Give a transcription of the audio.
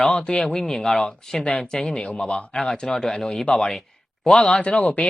တော့သူ့ရဲ့ဝိညာဉ်ကတော့ရှင်သန်ကျန်ရစ်နေဦးမှာပါ။အဲ့ဒါကကျွန်တော်အတွက်အလွန်အရေးပါပါတယ်။ဘဝကကျွန်တော်ကိုပေး